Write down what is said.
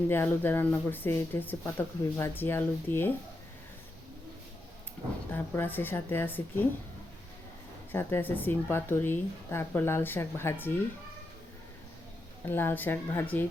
দিয়ে আলু দিয়ে রান্না করছে। এটা হচ্ছে পাতাকপি ভাজি আলু দিয়ে। তারপর আছে সাথে আছে কি, সাথে আছে সিম পাতুরি, তারপর লাল শাক ভাজি, লাল শাক ভাজি।